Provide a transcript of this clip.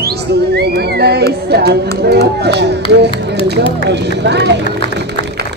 Lisa, look at this, you look amazing.